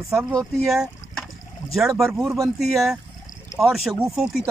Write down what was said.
सब्ज़ होती है, जड़ भरपूर बनती है और शगुफ़ों की।